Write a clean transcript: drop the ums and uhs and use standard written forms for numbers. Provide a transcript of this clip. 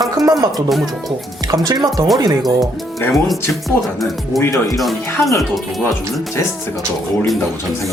상큼한 맛도 너무 좋고 감칠맛 덩어리네 이거. 레몬즙보다는 오히려 이런 향을 더 돋워주는 zest가 더 어울린다고 저는.